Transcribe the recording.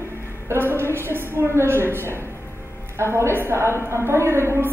Rozpoczęliście wspólne życie. Aforysta Antoni Regulski.